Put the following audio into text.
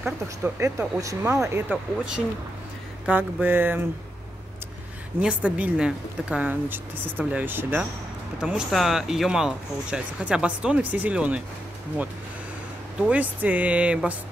Картах, что это очень мало, и это очень как бы нестабильная такая, значит, составляющая, да, потому что ее мало получается. Хотя бостоны все зеленые, вот. То есть